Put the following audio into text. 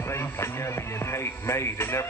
Fate like Gabby and hate made and every.